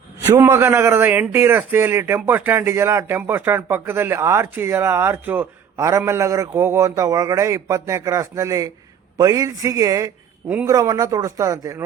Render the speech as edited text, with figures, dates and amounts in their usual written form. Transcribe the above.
ಶಿವಮೊಗ್ಗ ನಗರದ NT ರಸ್ತೆಯಲ್ಲಿ tempo stand ಇದೆಯಲ್ಲ, ಟೆಂಪೋ ಸ್ಟ್ಯಾಂಡ್ ಪಕ್ಕದಲ್ಲಿ ಆರ್ಚ್ ಇದೆಯಲ್ಲ, ಆರ್ಚು RML ನಗರಕ್ಕೆ ಹೋಗುವಂಥ ಒಳಗಡೆ 20ನೇ ಕ್ರಾಸ್ನಲ್ಲಿ ಪೈಲ್ಸಿಗೆ ಉಂಗುರವನ್ನು ತೊಡಿಸ್ತಾರಂತೆ.